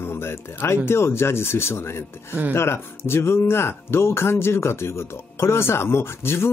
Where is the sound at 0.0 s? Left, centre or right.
Left.